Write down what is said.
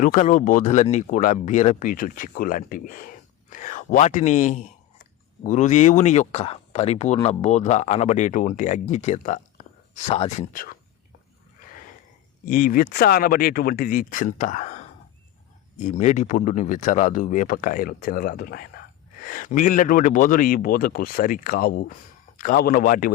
ఎరుకలో బోధలన్నీ కూడా బీరపీచు చిక్కు లాంటివి. వాటిని గురుదేవుని యొక్క పరిపూర్ణ బోధ అనబడేటువంటి అగ్ని చేత సాధించు. ఈ విచ్చ అనబడేటువంటిది చింత. ఈ మేడి పండుని విచ్చరాదు, వేపకాయను తినరాదు నాయన. మిగిలినటువంటి బోధలు ఈ బోధకు సరికావు. కావున వాటి